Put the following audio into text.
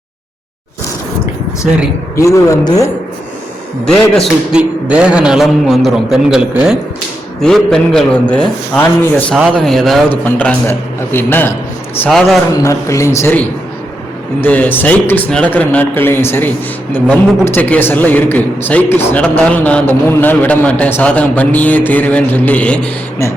சரி, இது வந்து தேக சுத்தி, தேக நலம் வந்துடும் பெண்களுக்கு. இதே பெண்கள் வந்து ஆன்மீக சாதகம் ஏதாவது பண்ணுறாங்க அப்படின்னா சாதாரண நாட்கள்லையும் சரி, இந்த சைக்கிள்ஸ் நடக்கிற நாட்கள்லையும் சரி, இந்த வம்பு பிடிச்ச கேஸ் எல்லாம் இருக்குது. சைக்கிள்ஸ் நடந்தாலும் நான் அந்த 3 நாள் விட மாட்டேன், சாதகம் பண்ணியே தீருவேன்னு சொல்லி.